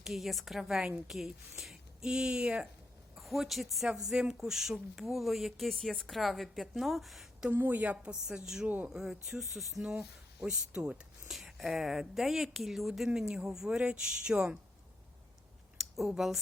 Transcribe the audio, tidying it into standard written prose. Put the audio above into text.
Яскравенький. І хочеться взимку, щоб було якесь яскраве п'ятно, тому я посаджу цю сосну ось тут. Деякі люди мені говорять, що у